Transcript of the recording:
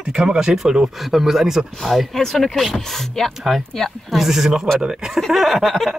Die Kamera steht voll doof. Man muss eigentlich so, hi. Ja, ist schon okay. Ja. Hi. Ja. Jetzt ist sie noch weiter weg.